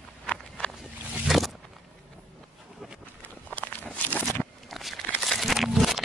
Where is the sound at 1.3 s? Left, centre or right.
Centre.